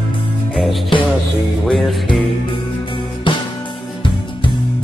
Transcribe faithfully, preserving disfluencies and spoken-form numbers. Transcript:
As Tennessee whiskey.